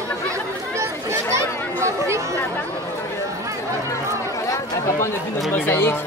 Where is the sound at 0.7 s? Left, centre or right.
Right.